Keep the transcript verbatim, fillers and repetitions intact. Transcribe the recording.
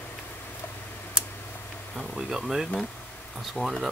Oh, we got movement. Let's wind it up.